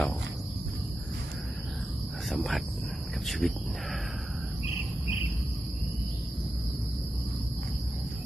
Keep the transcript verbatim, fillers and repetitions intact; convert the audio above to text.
เรา สัมผัสกับชีวิต